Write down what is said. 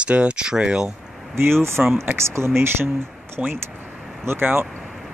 Trail. View from Exclamation Point Lookout.